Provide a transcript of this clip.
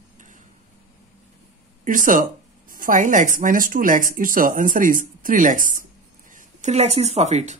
It's a 5 lakhs minus 2 lakhs, its a answer is 3 lakhs. 3 lakhs is profit.